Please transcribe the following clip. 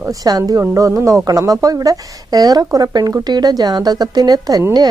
ശാന്തി ഉണ്ടോ എന്ന് നോക്കണം. അപ്പോൾ ഇവിടെ ഏറെക്കുറെ പെൺകുട്ടിയുടെ ജാതകത്തിനെ തന്നെ